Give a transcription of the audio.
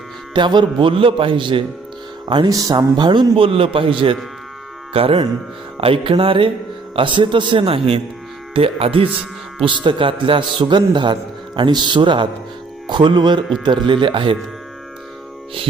त्यावर बोललं पाहिजे आणि सांभाळून बोललं पाहिजेत, कारण ऐकणारे असे तसे नाहीत, ते आधीच पुस्तकातल्या सुगंधात आणि सुरात खोलवर उतरलेले आहेत.